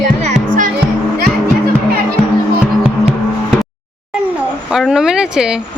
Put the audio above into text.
অরণ্য মেরেছে।